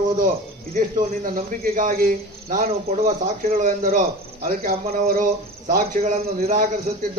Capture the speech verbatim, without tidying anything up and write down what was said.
ಇದಿಷ್ಟು ನಿನ್ನ ನಂಬಿಕೆಗಾಗಿ ನಾನು ಕೊಡುವ ಸಾಕ್ಷಿಗಳು ಎಂದರು. ಅದಕ್ಕೆ ಅಮ್ಮನವರು ಸಾಕ್ಷಿಗಳನ್ನು ನಿರಾಕರಿಸುತ್ತಿದ್ದರು.